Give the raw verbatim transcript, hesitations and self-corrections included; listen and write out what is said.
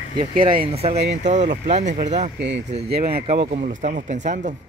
Dios quiera y nos salga bien todos los planes, ¿verdad? Que se lleven a cabo como lo estamos pensando.